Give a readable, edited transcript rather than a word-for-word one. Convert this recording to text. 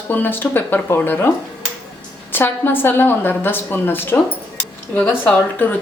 ಸ್ಪೂನ್ನಷ್ಟು pepper powder, chat masala ಒಂದು ಅರ್ಧ ಸ್ಪೂನ್ನಷ್ಟು. ಇವಾಗ ಸಾಲ್ಟು.